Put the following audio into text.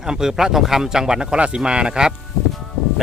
อำเภอพระทองคำจังหวัดนครราชสีมานะครับ